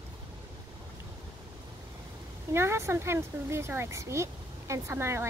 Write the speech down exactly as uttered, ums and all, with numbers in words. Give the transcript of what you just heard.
You know how sometimes blueberries are like sweet and some are like